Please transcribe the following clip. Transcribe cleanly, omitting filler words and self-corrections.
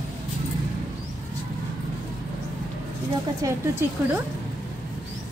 ఇది ఒక చెట్టు చిక్కుడు.